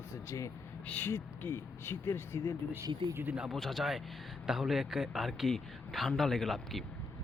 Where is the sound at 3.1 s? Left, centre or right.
Right.